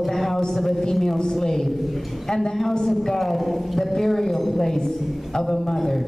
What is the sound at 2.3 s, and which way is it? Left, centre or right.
A woman's voice, centre.